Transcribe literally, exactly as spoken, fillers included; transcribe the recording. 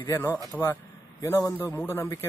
ಇದೇನೋ ಅಥವಾ ಏನೋ ಒಂದು ಮೂಢನಂಬಿಕೆ.